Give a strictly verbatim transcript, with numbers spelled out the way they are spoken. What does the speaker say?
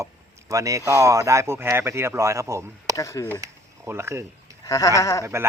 วันนี้ก็ได้ผู้แพ้ไปที่เรียบร้อยครับผม ก็คือ คนละครึ่ง ไม่เป็นไร